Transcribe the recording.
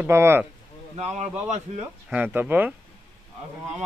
বাবার? না, আমার বাবা ছিল। হ্যাঁ, তারপর? আমার।